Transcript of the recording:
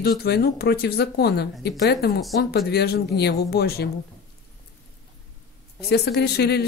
Ведут войну против закона, и поэтому он подвержен гневу Божьему. Все согрешили.